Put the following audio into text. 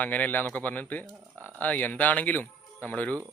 അങ്ങനെയല്ല എന്നൊക്കെ പറഞ്ഞിട്ട് എന്താണെങ്കിലും നമ്മളൊരു.